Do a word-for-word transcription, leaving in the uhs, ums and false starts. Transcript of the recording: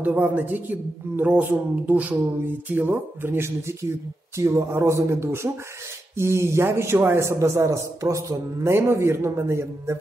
Годував не тільки розум, душу і тіло, верніше, не тільки тіло, а розум і душу. І я відчуваю себе зараз просто неймовірно, в мене є.